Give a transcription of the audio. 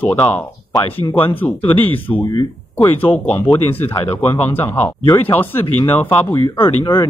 索到百姓关注这个隶属于贵州广播电视台的官方账号，有一条视频呢，发布于2022。